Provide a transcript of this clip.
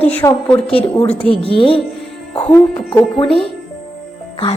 সম্পর্কের ঊর্ধ্বে গিয়ে খুব গোপনে।